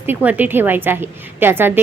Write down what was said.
वरती ठेवायचा आहे. त्याचा.